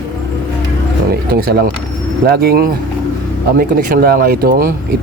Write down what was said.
Itong isa lang. Laging may connection lang ay itong.